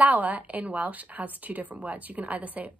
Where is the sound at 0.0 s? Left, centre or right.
Right.